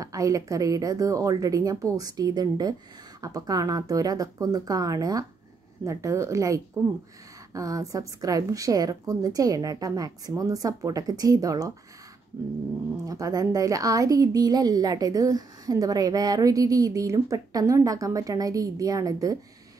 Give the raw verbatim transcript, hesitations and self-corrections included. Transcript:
അയിലക്കറിയുടെ ഇത് ഓൾറെഡി ഞാൻ പോസ്റ്റ് ചെയ്തിട്ടുണ്ട്. അപ്പോൾ കാണാത്തവർ അതൊക്കെ ഒന്ന് കാണുക. എന്നിട്ട് ലൈക്കും സബ്സ്ക്രൈബും ഷെയറൊക്കെ ഒന്ന് ചെയ്യണം കേട്ടോ. മാക്സിമം ഒന്ന് സപ്പോർട്ടൊക്കെ ചെയ്തോളൂ. അപ്പോൾ അതെന്തായാലും ആ രീതിയിലല്ല കേട്ടോ ഇത്, എന്താ പറയുക, വേറൊരു രീതിയിലും പെട്ടെന്ന് ഉണ്ടാക്കാൻ പറ്റണ രീതിയാണിത്.